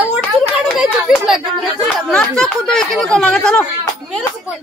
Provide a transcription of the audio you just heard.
नाचो कूदो, इतनी को लगा, चलो।